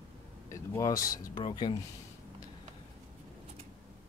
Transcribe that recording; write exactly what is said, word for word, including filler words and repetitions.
It was, it's broken.